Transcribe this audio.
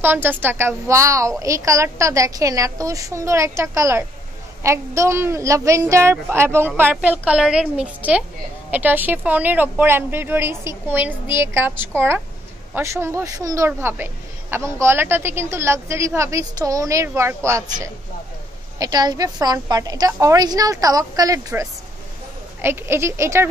50 টাকা। ওয়াও, এই কালারটা দেখেন, এত সুন্দর একটা কালার, একদম ল্যাভেন্ডার এবং পার্পেল কালারের মিক্সডে। এটা শিফনের ওপর এমব্রয়ডারি সিকোয়েন্স দিয়ে কাজ করা অসম্ভব সুন্দরভাবে, এবং গলাটাতে কিন্তু লাক্সারি ভাবে স্টোনের ওয়ার্কও আছে। এটা আসবে ফ্রন্ট পার্ট। এটা অরিজিনাল তাওয়াক্কালের ড্রেস। এটার।